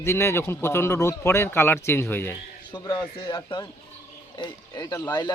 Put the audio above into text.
দিনে যখন প্রচণ্ড রোদ পড়ে কালার চেঞ্জ হয়ে যায়। শুভ্রা আছে একটা, এইটা লাইলা।